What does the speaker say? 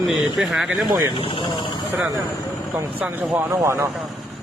นี่ไปหากันยังบ่เห็น ฉะนั้นต้องสั่งเฉพาะเนาะหัวเนาะ ครับ